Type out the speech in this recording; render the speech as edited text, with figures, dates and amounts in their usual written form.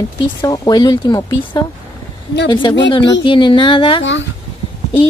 Piso o el último piso. No, el segundo no tiene nada. Y